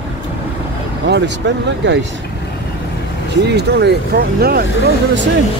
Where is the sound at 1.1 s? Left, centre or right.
Right.